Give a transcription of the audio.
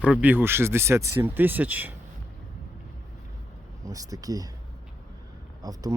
Пробігу 67 тисяч. Ось такий автомобіль.